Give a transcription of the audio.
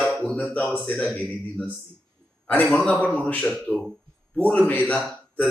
उन्नतावस्थेला गेलेली नसती. आणि म्हणून आपण म्हणू शकतो, पूल मेला तर.